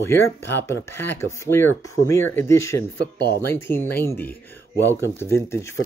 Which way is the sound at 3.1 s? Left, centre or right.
Left.